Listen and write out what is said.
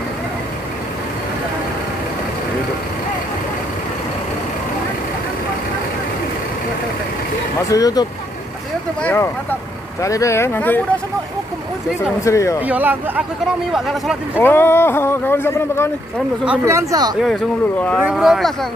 Masuk YouTube. Masuk YouTube, ayo. Mantap. Cari be, ya, nanti. Kamu udah sama hukum Unsri, Unsri, yo. Iyalah, aku ekonomi, Pak, kalau sholat di masjid. Oh, kawan siapa nama kawan ni? Salam dulu, sungkem dulu. Afriansa. Iya, iya, sungkem dulu. 2012 aku.